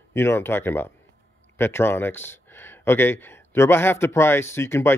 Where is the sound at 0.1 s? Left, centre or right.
Centre.